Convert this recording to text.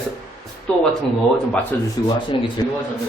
습도 같은 거 좀 맞춰주시고 하시는 게 제일.